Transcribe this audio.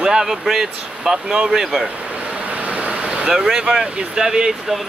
We have a bridge, but no river. The river is deviated over.